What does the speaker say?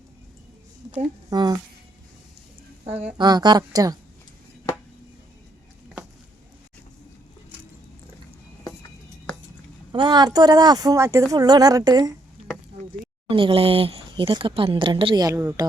ആ ആ കറക്റ്റാ. അപ്പോൾ നേരത്തെ ഓരോ ഹാഫും മറ്റേത് ഫുള്ള് പറഞ്ഞിട്ട്. മണികളെ, ഇതൊക്കെ 12 റിയാലുള്ളൂ കേട്ടോ.